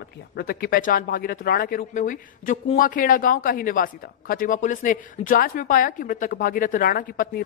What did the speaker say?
किया। मृतक की पहचान भागीरथ राणा के रूप में हुई, जो कुआं खेड़ा गांव का ही निवासी था। खटीमा पुलिस ने जांच में पाया कि मृतक भागीरथ राणा की पत्नी।